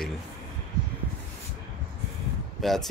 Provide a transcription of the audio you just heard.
והצ.